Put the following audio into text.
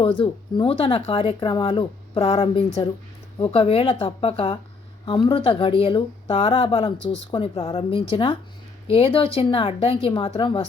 రోజు నూతన కార్యక్రమాలు ప్రారంభించరు. ఒకవేళ తప్పక అమృత ఘడియలు, తారాబలం చూసుకొని ప్రారంభించినా ఏదో చిన్న అడ్డంకి మాత్రం.